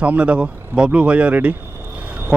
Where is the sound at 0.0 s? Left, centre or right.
Centre.